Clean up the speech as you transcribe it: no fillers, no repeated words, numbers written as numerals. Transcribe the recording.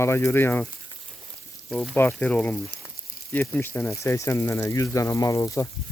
Mala görə yəni o barter olunmur. 70 dənə, 80 dənə, 100 dənə mal olsa.